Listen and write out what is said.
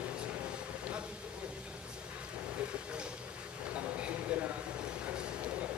なというところに見たんです。で、へんてな感じのものが。